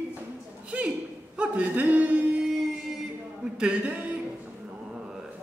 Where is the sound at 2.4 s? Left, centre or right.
Centre.